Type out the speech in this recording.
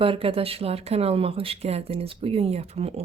Arkadaşlar, kanalıma hoş geldiniz. Bugün yapımı